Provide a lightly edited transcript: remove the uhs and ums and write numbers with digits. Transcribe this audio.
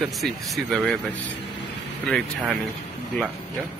You can see the weather is really turning black, yeah.